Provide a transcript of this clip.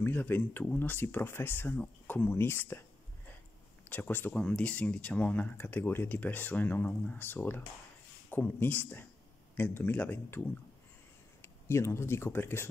2021 si professano comuniste. Cioè, questo qua è un dissing, diciamo, a una categoria di persone, non a una sola. Comuniste nel 2021. Io non lo dico perché sono